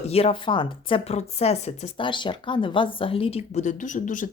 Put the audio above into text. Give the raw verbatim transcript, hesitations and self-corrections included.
Єрофант – це процеси, це старші аркани, у вас взагалі рік буде дуже-дуже.